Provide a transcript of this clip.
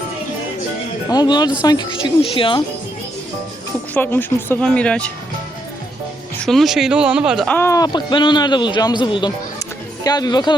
Ama bunlar da sanki küçükmüş ya. Çok ufakmış Mustafa Miraç. Şunun şeyli olanı vardı. Aa bak, ben onu nerede bulacağımızı buldum. Gel bir bakalım.